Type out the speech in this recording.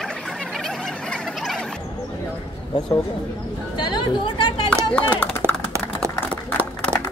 बस हो गया। चलो जोरदार तालियां।